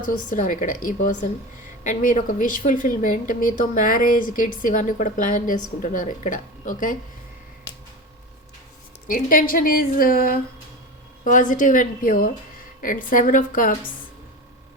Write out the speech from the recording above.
చూస్తున్నారు ఇక్కడ ఈ పర్సన్. అండ్ మీరు ఒక విష్ ఫుల్ఫిల్మెంట్, మీతో మ్యారేజ్, కిడ్స్ ఇవన్నీ కూడా ప్లాన్ చేసుకుంటున్నారు ఇక్కడ. Okay, intention is positive and pure. And Seven of Cups.